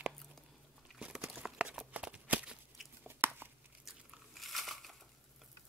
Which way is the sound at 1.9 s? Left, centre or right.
Centre.